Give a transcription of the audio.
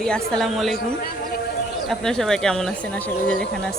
আসসালামু আলাইকুম, আপনারা সবাই কেমন আছেন? আশা করি যে যেখানে।